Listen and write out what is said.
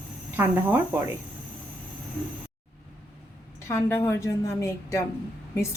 ঠান্ডা হওয়ার পরে। ঠান্ডা হওয়ার জন্য আমি একটা।